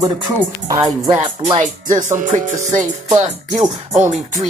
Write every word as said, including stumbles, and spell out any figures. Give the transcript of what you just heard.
With a crew, I rap like this. I'm quick to say fuck you. Only three.